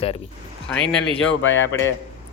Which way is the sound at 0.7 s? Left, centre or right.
Centre.